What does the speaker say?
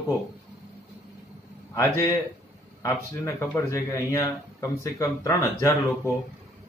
લોકો આજે આપશ્રીને ખબર છે કે અહીંયા કમસે કમ 3000 લોકો.